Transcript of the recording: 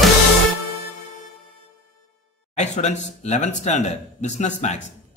Hi students, 11th standard Business Maths.